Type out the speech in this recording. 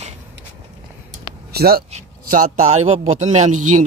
ꯁꯤꯗ ꯆꯥ ꯇꯥꯔꯤꯕ ꯕꯣꯇꯜ ꯃꯌꯥꯝꯁꯤ ꯌꯦꯡ꯫